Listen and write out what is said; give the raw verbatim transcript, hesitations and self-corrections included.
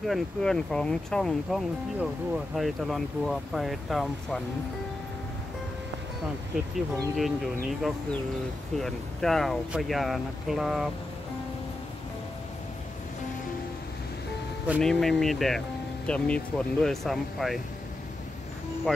พื่อนๆของช่องท่องเที่ยวทั่วไทยตลอนทัวร์ไปตามฝัน จุดที่ผมยืนอยู่นี้ก็คือเขื่อนเจ้าพระยานะครับ วันนี้ไม่มีแดดจะมีฝนด้วยซ้ำไป